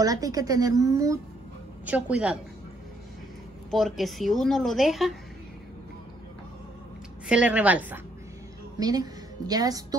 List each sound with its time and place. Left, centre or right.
0.0 s a woman's voice: centre
3.7 s a woman's voice: centre
7.2 s a woman's voice: centre